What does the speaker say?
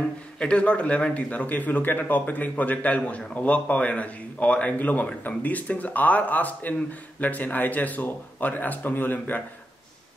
It is not relevant either. Okay, if you look at a topic like projectile motion or work power energy or angular momentum, these things are asked in, let's say, in IHSO or Astronomy Olympiad.